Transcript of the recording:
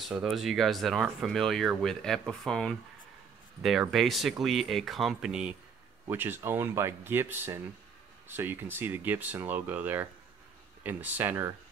So those of you guys that aren't familiar with Epiphone, they are basically a company which is owned by Gibson. So you can see the Gibson logo there in the center.